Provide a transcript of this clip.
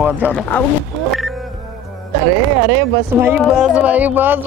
बहुत ज्यादा। अरे अरे बस भाई, बस भाई, बस।